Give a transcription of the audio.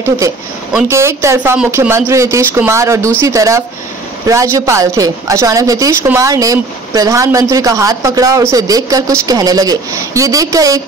थे। उनके एक तरफा मुख्यमंत्री नीतीश कुमार और दूसरी तरफ राज्यपाल थे। अचानक नीतीश कुमार ने प्रधानमंत्री का हाथ पकड़ा और उसे देखकर कुछ कहने लगे। ये देखकर एक